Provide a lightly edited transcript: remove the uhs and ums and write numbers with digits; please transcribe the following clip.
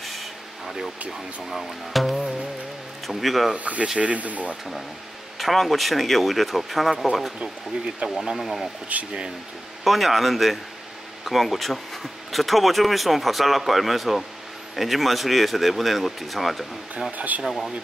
아래 어깨 황송하거나. 정비가 그게 제일 힘든 것 같아 나는. 차만 고치는 게 오히려 더 편할 것 같아. 또 고객이 딱 원하는 것만 고치기에는 또 뻔히 아는데 그만 고쳐? 저 터보 좀 있으면 박살날 거 알면서 엔진만 수리해서 내보내는 것도 이상하잖아. 그냥 타시라고 하기도.